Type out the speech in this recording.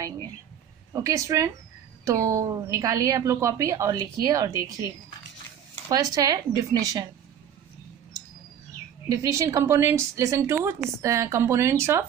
Okay student, तो निकालिए आप लोग कॉपी और लिखिए और देखिए। फर्स्ट है definition. Definition components, lesson 2, components of।